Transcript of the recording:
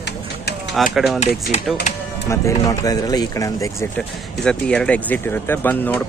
ಆ ಕಡೆ ಒಂದು ಎಕ್ಸಿಟು, ಮತ್ತು ಇಲ್ಲಿ ನೋಡ್ತಾ ಇದ್ರಲ್ಲ, ಈ ಕಡೆ ಒಂದು ಎಕ್ಸಿಟ್. ಈ ಸತಿ ಎರಡು ಎಕ್ಸಿಟ್ ಇರುತ್ತೆ, ಬಂದು.